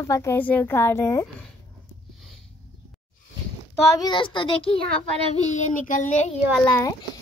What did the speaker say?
पापा कैसे उखाड़ रहे हैं। तो अभी दोस्तों देखिए यहाँ पर अभी ये निकलने ही वाला है।